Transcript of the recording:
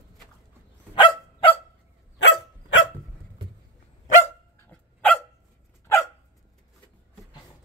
(no speech)